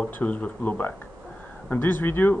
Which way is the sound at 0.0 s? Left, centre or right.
Centre.